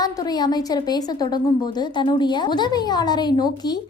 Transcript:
துறை அமைச்சர் பேச தொடங்கும் போது தன்னுடைய உதவியாளரை நோக்கி